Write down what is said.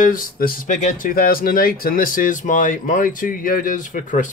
This is Big Ed 2008, and this is my two Yodas for Christmas.